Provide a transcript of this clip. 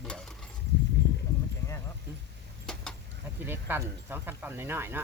เดียว อันนี้มันเสียงยากเนาะ ถ้าขี้เหล็กปั่นสองสามปั่นน้อยๆเนาะ